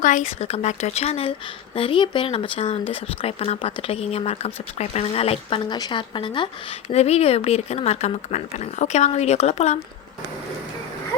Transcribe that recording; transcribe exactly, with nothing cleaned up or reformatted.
Guys, welcome back to our channel. நிறைய பேர் நம்ம சேனல் வந்து சப்ஸ்கிரைப் பண்ணால் பார்த்துட்ருக்கீங்க. மறக்காம சப்ஸ்கிரைப் பண்ணுங்கள், லைக் பண்ணுங்கள், ஷேர் பண்ணுங்கள். இந்த வீடியோ எப்படி இருக்குன்னு மறக்காமல் கமெண்ட் பண்ணுங்கள். ஓகே, வாங்க வீடியோக்குள்ளே போகலாம்.